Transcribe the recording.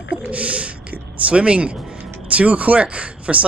Swimming too quick for